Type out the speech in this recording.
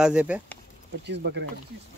पे 25 बकरे हैं।